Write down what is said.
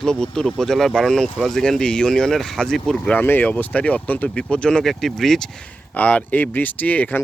মতলব উত্তর উপজেলার ১২ নং ফরাজিকান্দি ইউনিয়নের হাজীপুর গ্রামে এই অবস্থাটি অত্যন্ত বিপজ্জনক একটি ব্রিজ। আর এই ব্রিজটি এখান।